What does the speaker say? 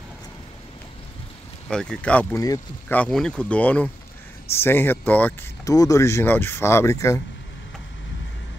Olha que carro bonito, carro único dono, sem retoque, tudo original de fábrica.